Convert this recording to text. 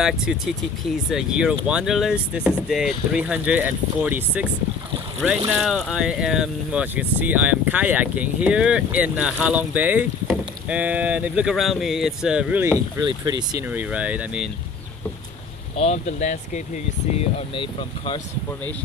Back to TTP's Year of Wanderlust. This is day 346. Right now I am, well, as you can see, I am kayaking here in Halong Bay. And if you look around me, it's a really, really pretty scenery, right? I mean, all of the landscape here you see are made from karst formation.